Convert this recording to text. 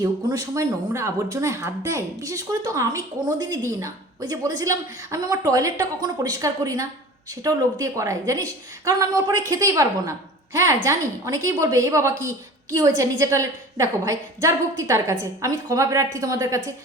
কেউ কোনো সময় নোংরা আবর্জনায় হাত দেয়? বিশেষ করে তো আমি কোনো দিনই দিই না। ওই যে বলেছিলাম আমি আমার টয়লেটটা কখনো পরিষ্কার করি না, সেটাও লোক দিয়ে করাই জানিস, কারণ আমি ওর পরে খেতেই পারবো না। হ্যাঁ জানি অনেকেই বলবে এ বাবা কি কি হয়েছে নিজের টয়লেট। দেখো ভাই, যার ভক্তি তার কাছে, আমি ক্ষমা প্রার্থী তোমাদের কাছে।